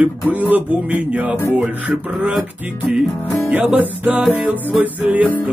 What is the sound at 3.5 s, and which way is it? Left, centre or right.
Music, right.